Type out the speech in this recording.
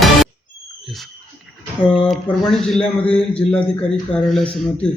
परभणी जिल्ह्यामधील जिल्हाधिकारी कार्यालयासमोर.